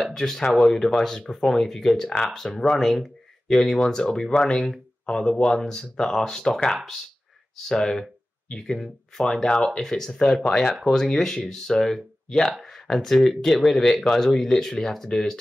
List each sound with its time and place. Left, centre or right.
0.0 s speech: centre
8.7 s speech: centre
9.2 s speech: centre